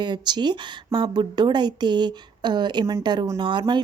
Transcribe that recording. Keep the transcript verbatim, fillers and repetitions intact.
వచ్చి మా బుడ్డోడైతే ఏమంటారు నార్మల్.